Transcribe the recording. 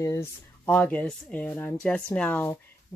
Is August, and I'm just now